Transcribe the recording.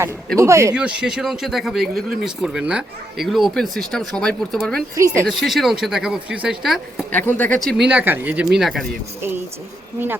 এবং ভিডিওর শেষের অংশে দেখাবো এগুলো, এগুলো মিস করবেন না। এগুলো ওপেন সিস্টেম, সবাই পড়তে পারবেন। Free size। এটা শেষের অংশে দেখাবো ফ্রি সাইজটা। এখন দেখাচ্ছি মিনাকারি, এই যে মিনাকারি এগুলো। এই যে মিনা।